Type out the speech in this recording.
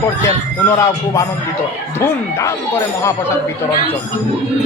করছেন, ওনারাও খুব আনন্দিত। ধুমধাম করে মহাপ্রসাদ বিতরণ চলছে।